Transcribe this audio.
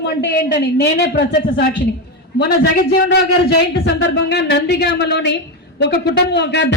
అంటే ఏంటని నేనే ప్రత్యక్ష సాక్షిని. మొన్న జగజ్జీవన్ రావు గారి జయంతి సందర్భంగా నందిగామలోని ఒక కుటుంబం, ఒక